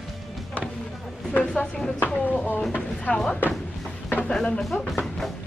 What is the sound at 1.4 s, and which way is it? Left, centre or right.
Speech, centre.